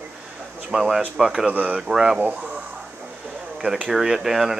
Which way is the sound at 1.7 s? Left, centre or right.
Centre.